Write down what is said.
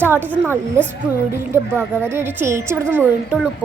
ചാട്ടിട്ട് നല്ല സ്പീഡിൽ ഭഗവതി ഒരു ചേച്ചി ഇവിടുന്ന് വീണിട്ടുള്ളൂ.